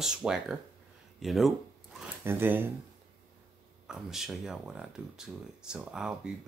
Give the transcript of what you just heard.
Swagger, you know. And then I'm gonna show y'all what I do to it. So I'll be